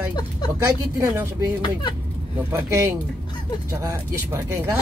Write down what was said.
Pagka ikay tinanong, sabihin mo, no parking. Tsaka yes parking.